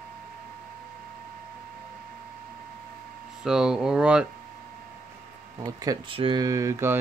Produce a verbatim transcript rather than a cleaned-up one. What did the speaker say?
So, alright, I'll catch you guys.